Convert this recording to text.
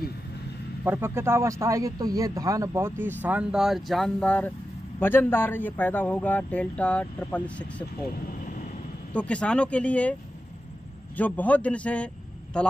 परिपक्वता अवस्था आएगी तो ये धान बहुत ही शानदार, जानदार, वजनदार ये पैदा होगा डेल्टा 6664। तो किसानों के लिए जो बहुत दिन से।